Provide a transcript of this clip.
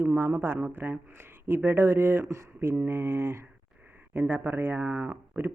ഉമ്മാമ പറഞ്ഞു അത്രേ, ഇവിടെ ഒരു പിന്നെ എന്താ പറയുക, ഒരു.